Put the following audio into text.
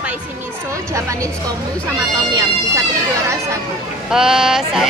Spicy miso, Japanese kombu, sama tom yum. Bisa pilih dua rasa, Bu. Saya.